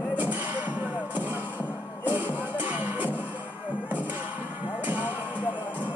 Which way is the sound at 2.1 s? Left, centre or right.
Right.